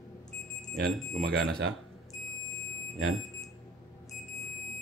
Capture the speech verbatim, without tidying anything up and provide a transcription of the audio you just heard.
Yan, gumagana siya. Yan.